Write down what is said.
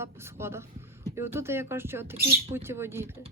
По сходах. І отут є, коротше, отакий путеводитель.